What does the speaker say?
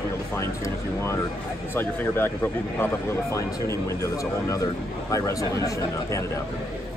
Able to fine tune if you want, or slide your finger back and even pop up a little fine tuning window. That's a whole nother high resolution Panadapter.